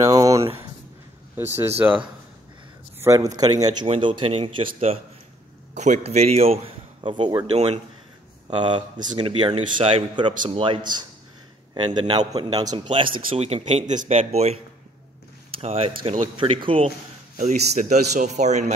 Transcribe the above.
On. This is Fred with Cutting Edge Window Tinting. Just a quick video of what we're doing. This is going to be our new side. We put up some lights and now putting down some plastic so we can paint this bad boy. It's going to look pretty cool. At least it does so far in my